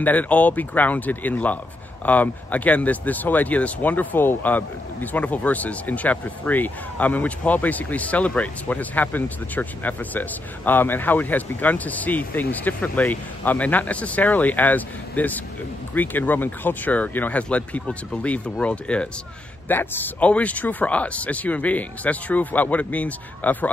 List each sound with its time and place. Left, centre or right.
0.0 s speech: centre